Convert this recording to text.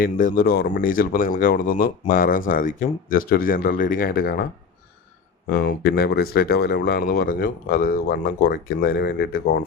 ഉണ്ട് എന്നൊരു ഓർമ്മയുണ്ടെങ്കിൽ ചിലപ്പോൾ നിങ്ങൾക്ക് അവിടെ നിന്ന് മാറാൻ സാധിക്കും. ജസ്റ്റ് ഒരു ജനറൽ റീഡിംഗ് ആയിട്ട് കാണാം. പിന്നെ ബ്രേസ്ലെറ്റ് അവൈലബിൾ ആണെന്ന് പറഞ്ഞു. അത് വണ്ണം കുറയ്ക്കുന്നതിന് വേണ്ടിയിട്ട്.